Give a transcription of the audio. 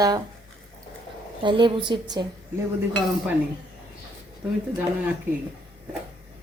তাই লেবু চিপছে। লেবু দিয়ে গরম পানি, তুমি তো জানো না কি।